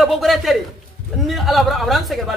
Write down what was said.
Bɔ gbɛrɛ tɛ de. Ni Ala bara, a bara n sɛgɛn ba.